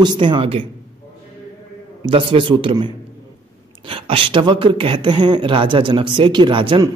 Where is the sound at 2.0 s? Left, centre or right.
Right.